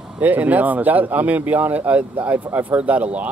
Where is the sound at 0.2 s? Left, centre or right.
Right.